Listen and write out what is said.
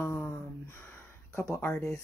A couple artists.